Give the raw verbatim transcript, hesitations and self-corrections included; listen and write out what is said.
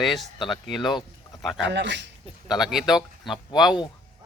Talakilok, atakat. Talakitok, mapwaw.